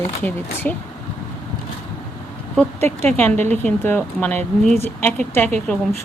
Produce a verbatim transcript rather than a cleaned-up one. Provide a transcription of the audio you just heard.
দেখিয়ে দিচ্ছি। প্রত্যেকটা ক্যান্ডেলই কিন্তু মানে নিজ এক একটা এক এক রকম।